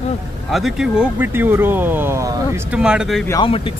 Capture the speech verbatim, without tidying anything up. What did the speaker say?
ಅದಕ್ಕೆ ಹೋಗ್ಬಿಟ್ಟು ಇವರು ಇಷ್ಟು ಮಾಡಿದ್ರೆ ಇದು ಯಾವ ಮಟ್ಟಿಗೆ.